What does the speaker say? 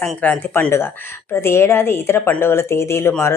సంక్రాంతి పండుగ. ప్రతి ఏడాది ఇతర పండుగల తేదీలు.